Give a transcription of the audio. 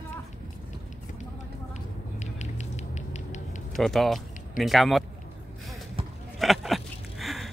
Totoo. Ning kamot.